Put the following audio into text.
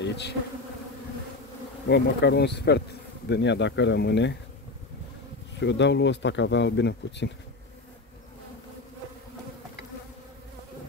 Aici. Bă, măcar un sfert din ea dacă rămâne. Și eu dau lui ăsta că avea albină puțin.